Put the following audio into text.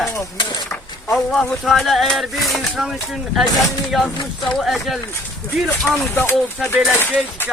Allahu Teala əgər bir insan üçün əcəlini yazmışsa, o əcəl bir anda olsa belə gec.